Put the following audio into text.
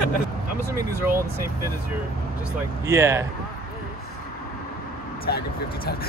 I'm assuming these are all the same fit as your, just like. Yeah. Tag him 50 times.